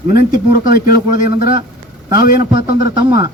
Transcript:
ವಿನಂತಿ ಪೂರ್ವಕವಾಗಿ ಕೇಳಿಕೊಳ್ಳೋದೇನಂದ್ರೆ, ತಾವೇನಪ್ಪ ಅಂತಂದ್ರೆ ತಮ್ಮ.